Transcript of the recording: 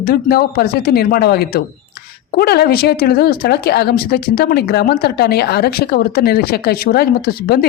ಉದ್ವಿಗ್ನ ಪರಿಸ್ಥಿತಿ ನಿರ್ಮಾಣವಾಗಿತ್ತು. ಕೂಡಲೇ ವಿಷಯ ತಿಳಿದು ಸ್ಥಳಕ್ಕೆ ಆಗಮಿಸಿದ ಚಿಂತಾಮಣಿ ಗ್ರಾಮಾಂತರ ಠಾಣೆಯ ಆರಕ್ಷಕ ವೃತ್ತ ನಿರೀಕ್ಷಕ ಶಿವರಾಜ್ ಮತ್ತು ಸಿಬ್ಬಂದಿ.